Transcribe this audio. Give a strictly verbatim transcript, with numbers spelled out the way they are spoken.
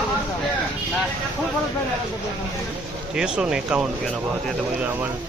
તેરસો ને એકાવન રૂપિયાનો ભાવ છે. તમે જો આ માલ.